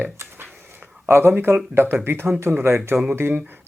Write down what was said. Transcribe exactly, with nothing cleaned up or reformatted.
আগামীকাল ডাক্তার বিধানচন্দ্র রায়ের জন্মদিন।